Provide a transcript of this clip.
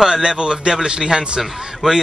Level of devilishly handsome, where